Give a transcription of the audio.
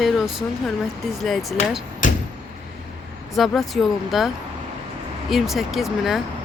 Xeyir olsun, hörmətli izləyicilər. Zabrat yolunda 28 minə.